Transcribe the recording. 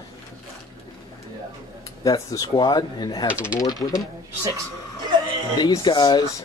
That's the squad, and it has a lord with them. 6. These guys.